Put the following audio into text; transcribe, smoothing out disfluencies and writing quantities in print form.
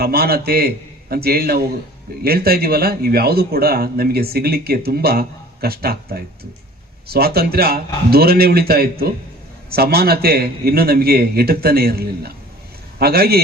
ಸಮಾನತೆ ಅಂತ ಹೇಳಿ ನಾವು ಹೇಳ್ತಾ ಇದೀವಲ್ಲ, ಇವ್ಯಾವುದು ಕೂಡ ನಮಗೆ ಸಿಗಲಿಕ್ಕೆ ತುಂಬಾ ಕಷ್ಟ ಆಗ್ತಾ ಇತ್ತು. ಸ್ವಾತಂತ್ರ್ಯ ದೂರನೇ ಉಳಿತಾ ಇತ್ತು, ಸಮಾನತೆ ಇನ್ನೂ ನಮಗೆ ಎಟಕ್ತಾನೆ ಇರಲಿಲ್ಲ. ಹಾಗಾಗಿ.